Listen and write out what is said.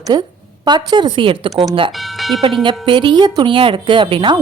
பச்சரிசி எடுத்துக்கோங்க. இப்போ நீங்கள் பெரிய துணியாக இருக்குது அப்படின்னா